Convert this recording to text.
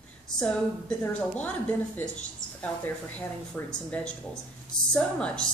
So there's a lot of benefits out there for having fruits and vegetables. So much